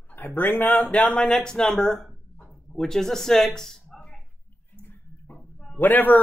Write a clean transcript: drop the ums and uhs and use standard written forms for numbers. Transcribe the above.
I bring down my next number, which is a 6. Whatever